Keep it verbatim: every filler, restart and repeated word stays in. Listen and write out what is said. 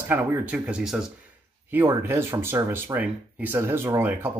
Kind of weird too, because he says he ordered his from Service Spring. He said his were only a couple.